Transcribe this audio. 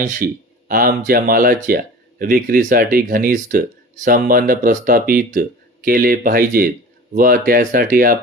आमच्या मालाच्या विक्रीसाठी घनिष्ठ संबंध प्रस्थापित केले पाहिजेत व त्यासाठी.